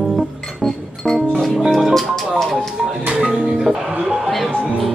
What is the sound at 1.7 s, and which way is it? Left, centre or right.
Music, centre.